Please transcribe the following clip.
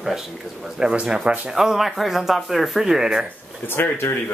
Question, because it wasn't. That wasn't a question. Oh, the microwave's on top of the refrigerator. It's very dirty though.